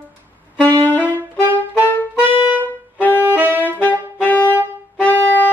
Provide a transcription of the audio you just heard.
(no speech)